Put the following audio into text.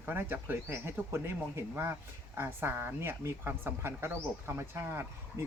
ก็น่าจะเผยแผ่ให้ทุกคนได้มองเห็นว่า สารเนี่ยมีความสัมพันธ์กับระบบธรรมชาติมี